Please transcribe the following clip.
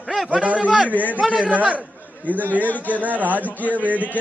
But ಆದ್ರೆ ಈ ವೇದಿಕೆನ, ಇದು ವೇದಿಕೆನ ರಾಜಕೀಯ ವೇದಿಕೆ.